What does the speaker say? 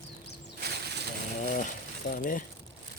자, 그 다음에.